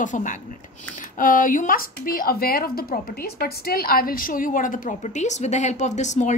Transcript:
Of a magnet. You must be aware of the properties, but still I will show you what are the properties with the help of this small